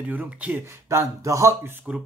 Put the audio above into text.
Diyorum ki ben daha üst grup.